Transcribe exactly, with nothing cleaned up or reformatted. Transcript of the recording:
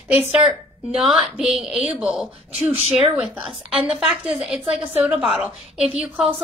They start not being able to share with us. And the fact is, it's like a soda bottle. If you call